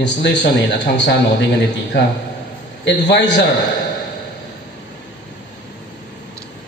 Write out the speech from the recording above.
Installation-in a ṭhang sa naw ding a nih ti kha. Advisor.